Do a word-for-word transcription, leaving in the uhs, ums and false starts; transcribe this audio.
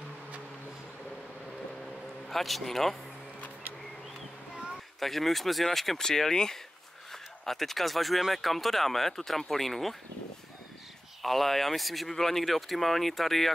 Hační, no. Takže my už jsme s Jonáškem přijeli a teďka zvažujeme, kam to dáme, tu trampolínu. Ale já myslím, že by byla někde optimální tady.